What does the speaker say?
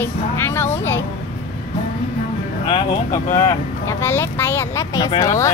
Ăn đâu uống gì? À, uống cà phê. Cà phê latte, latte sữa.